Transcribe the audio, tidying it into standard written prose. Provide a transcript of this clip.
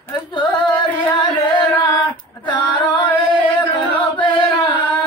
સૂર્યનેરા તારો એકલો પેરા.